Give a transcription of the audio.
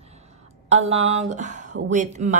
Along with my